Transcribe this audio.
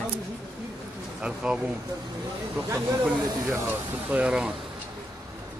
القابون تقصف من كل الاتجاهات بالطيران.